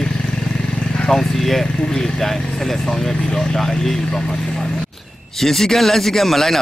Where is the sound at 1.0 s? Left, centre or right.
Centre.